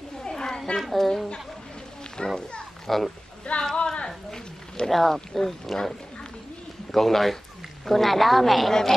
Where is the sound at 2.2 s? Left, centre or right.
Left.